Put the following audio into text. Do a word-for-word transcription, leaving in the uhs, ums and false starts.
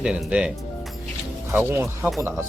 되는데 가공을 하고 나서.